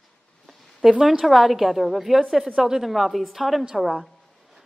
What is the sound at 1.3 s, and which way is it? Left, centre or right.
A woman's voice, centre.